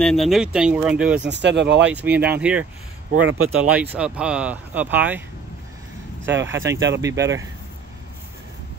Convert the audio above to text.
And the new thing we're going to do is instead of the lights being down here, we're going to put the lights up high. So I think that'll be better.